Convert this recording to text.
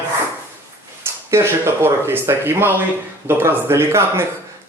Pierwszy toporek jest taki mały, do prac delikatnych.